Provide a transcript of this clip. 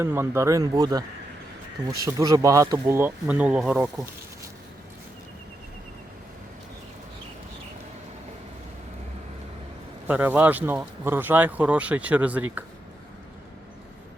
Мандарин буде, тому що дуже багато було минулого року. Переважно врожай хороший через рік.